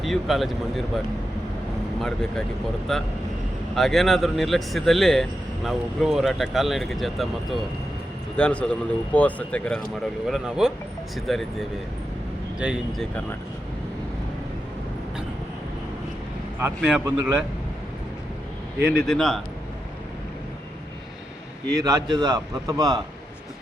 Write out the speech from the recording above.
PU college ಮಂಜೂರು ಮಾಡಬೇಕಾಗಿ ಕೋರುತ್ತಾ, ಹಾಗೇನಾದರೂ ನಿರ್ಲಕ್ಷಿಸಿದಲ್ಲಿ ನಾವು ಉಗ್ರ ಹೋರಾಟ, ಕಾಲ್ನಡಿಗೆ ಜಾಥಾ ಮತ್ತು ವಿಧಾನಸೌಧ ಮುಂದೆ ಉಪವಾಸ ಸತ್ಯಾಗ್ರಹ ಮಾಡಲು ಕೂಡ ನಾವು ಸಿದ್ಧರಿದ್ದೇವೆ. ಜೈ ಹಿಂದ್, ಜೈ ಕರ್ನಾಟಕ. ಆತ್ಮೀಯ ಬಂಧುಗಳೇ, ಏನಿದಿನ ಈ ರಾಜ್ಯದ ಪ್ರಥಮ.